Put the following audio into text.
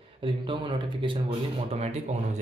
Ringtone और notification volume automatic on हो जाएगा।